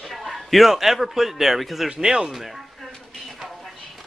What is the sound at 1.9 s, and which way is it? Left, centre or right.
Speech, centre.